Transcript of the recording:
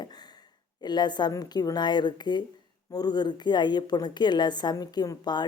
எல்லா சாமிக்கும், விநாயகருக்கு, முருகருக்கு, ஐயப்பனுக்கு எல்லா சாமிக்கும்.